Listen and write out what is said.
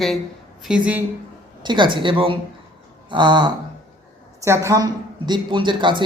Fiji, ঠিক আছে, এবং চ্যাথাম দ্বীপপুঞ্জের কাছে।